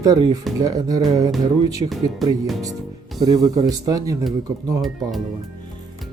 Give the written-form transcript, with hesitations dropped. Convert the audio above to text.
Тариф для енергогенеруючих підприємств при використанні невикопного палива.